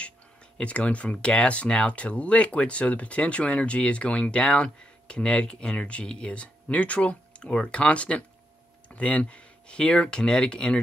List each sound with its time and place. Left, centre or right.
0.6 s speech: left